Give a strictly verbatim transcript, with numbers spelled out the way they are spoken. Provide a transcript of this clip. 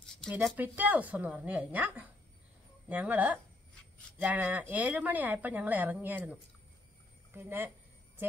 പിന്നെ പിറ്റേ ദിവസം എന്ന് പറഞ്ഞു കഴിഞ്ഞാൽ ഞങ്ങൾ ഏഴ് മണിയായപ്പോൾ ഞങ്ങൾ ഇറങ്ങിയായിരുന്നു. പിന്നെ.